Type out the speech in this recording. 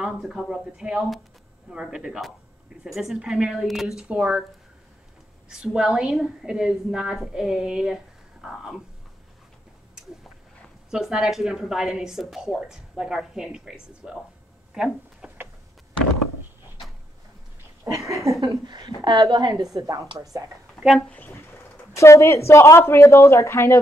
To cover up the tail, and we're good to go. Like I said, this is primarily used for swelling. It is not a, so it's not actually going to provide any support like our hinge braces will. Okay? Go ahead and just sit down for a sec. Okay? So all three of those are kind of